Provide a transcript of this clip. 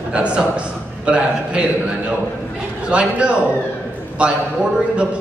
That sucks. But I have to pay them and I know it. So I know by ordering the